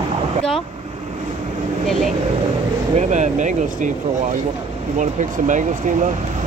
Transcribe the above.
Go. Dili. We haven't had mangosteen for a while. You want to pick some mangosteen, love?